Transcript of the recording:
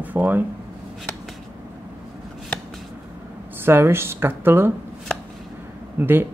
Foil. Savage Scuttler. Dead.